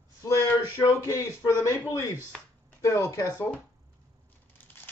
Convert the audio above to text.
Flair Showcase for the Maple Leafs, Phil Kessel.